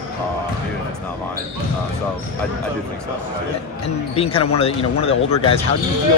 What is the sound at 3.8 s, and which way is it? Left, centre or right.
Speech, centre.